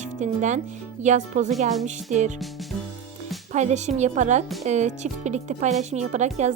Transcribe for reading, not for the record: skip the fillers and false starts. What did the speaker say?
Çiftinden yaz pozu gelmiştir. Paylaşım yaparak, çift birlikte paylaşım yaparak yaz.